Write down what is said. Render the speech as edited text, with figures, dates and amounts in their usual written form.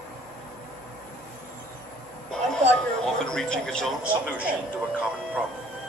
I thought your Often reaching its own solution to a common problem.